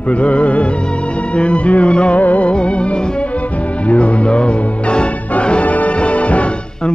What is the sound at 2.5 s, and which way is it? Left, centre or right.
Music, left.